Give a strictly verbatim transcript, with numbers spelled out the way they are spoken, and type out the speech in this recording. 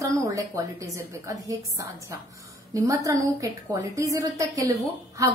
ಒಳ್ಳೆ ಕ್ವಾಲಿಟೀಸ್ ಇರ್ಬೇಕು. ಅದು ಹೇಗ್ ಸಾಧ್ಯ? ನಿಮ್ಮ ಹತ್ರನೂ ಕೆಟ್ಟ ಕ್ವಾಲಿಟೀಸ್ ಇರುತ್ತೆ ಕೆಲವು. ಹಾಗೂ.